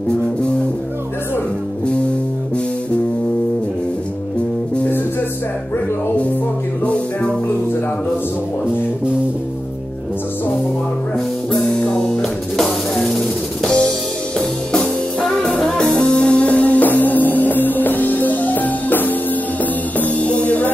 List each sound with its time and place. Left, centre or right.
6.8 s music: left
11.9 s music: centre
15.8 s music: left